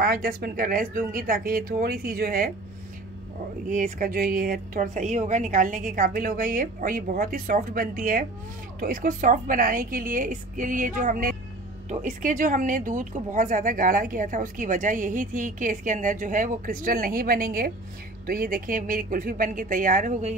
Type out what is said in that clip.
5-10 minute का rest दूंगी ताकि ये थोड़ी सी जो है ये इसका जो ये है थोड़ा सही होगा, निकालने के काबिल होगा ये। और ये बहुत ही सॉफ्ट बनती है। तो इसको सॉफ्ट बनाने के लिए इसके लिए जो हमने तो इसके जो हमने दूध को बहुत ज़्यादा गाढ़ा किया था उसकी वजह यही थी कि इसके अंदर जो है वो क्रिस्टल नहीं बनेंगे। तो ये देखिए मेरी कुल्फ़ी बन के तैयार हो गई।